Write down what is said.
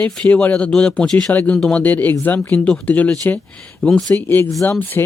ফেব্রুয়ারি অর্থাৎ 2025 সালে কিন্তু তোমাদের এক্সাম কিন্তু হতে চলেছে এবং সেই এক্সাম।